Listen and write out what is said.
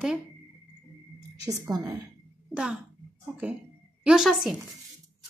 Și spune, da, ok, eu așa simt.